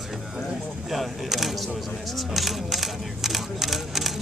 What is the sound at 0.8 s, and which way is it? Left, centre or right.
Speech, centre.